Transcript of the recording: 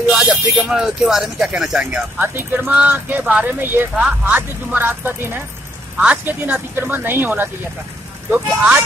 आज अतिक्रमण के बारे में क्या कहना चाहेंगे आप? अतिक्रमण के बारे में ये था, आज जुम्मरात का दिन है, आज के दिन अतिक्रमण नहीं होना चाहिए था, क्योंकि आज।